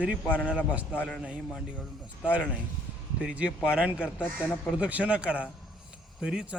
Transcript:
जरी पारायणाला बसता आलं नाही, मांडी घालून बसता आलं नाही, तरी जे पारायण करतात त्यांना प्रदक्षिणा करा तरी.